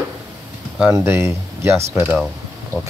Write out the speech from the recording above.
and the gas pedal.